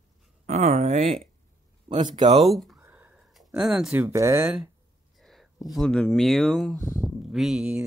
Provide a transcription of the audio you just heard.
Alright, let's go. That's not too bad. We pulled the Mew V.